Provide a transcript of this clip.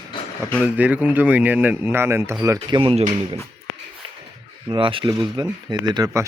আপনারা যদি এরকম জমি নেন না নেন তাহলে আর কেমন জমি নেবেন? আপনারা আসলে বুঝবেন। এই যে এটার পাশে।